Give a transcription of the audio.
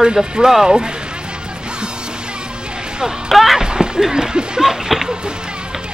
To throw. Ah!